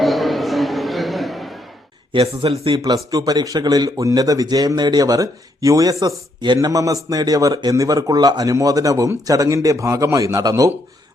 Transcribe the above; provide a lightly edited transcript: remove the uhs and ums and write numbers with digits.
SSLC, +2 പരീക്ഷകളിൽ ഉന്നത വിജയം നേടിയവർ, USS, NMMS നേടിയവർ എന്നിവർക്കുള്ള അനുമോദനവും ചടങ്ങിന്റെ ഭാഗമായി നടന്നു.